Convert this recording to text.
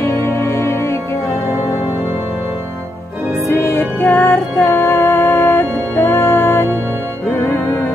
Szép kertedben.